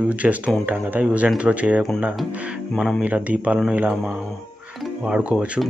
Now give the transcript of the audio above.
Use చేస్తూ ఉంటాం కదా, use and throw చేయకుండా మనం ఇలా దీపాలను ఇలా వాడుకోవచ్చు.